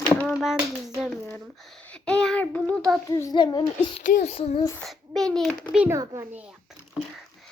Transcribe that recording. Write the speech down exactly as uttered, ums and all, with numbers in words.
Ama ben düzlemiyorum. Eğer bunu da düzlememi istiyorsanız beni bin abone yapın.